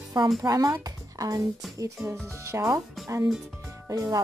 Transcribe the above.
From Primark, and it is a shawl, and I really love.